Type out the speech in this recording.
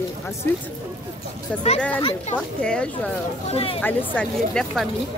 Ensuite, ce serait le cortège pour aller saluer les familles.